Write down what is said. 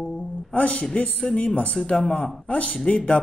ꓮꓸ ꓫꓵ ꓡꓰ ꓢꓷꓸ ꓠꓲꓹ ꓟꓽ ꓢꓷꓸ ꓔ ꓟ ꓮꓸ ꓫꓵ ꓡꓰ ꓓꓻ